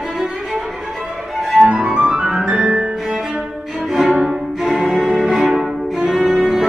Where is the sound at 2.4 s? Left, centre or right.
Right.